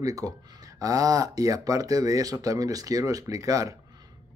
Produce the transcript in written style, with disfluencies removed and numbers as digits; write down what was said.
Ah, y aparte de eso también les quiero explicar.